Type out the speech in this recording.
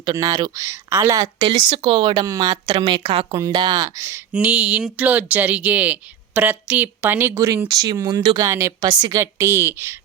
అలా తెలుసుకోవడం మాత్రమే కాకుండా నీ ఇంట్లో జరిగే ప్రతి పని గురించి ముందుగానే పసిగట్టి.